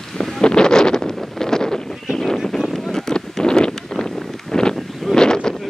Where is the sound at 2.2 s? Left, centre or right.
Centre.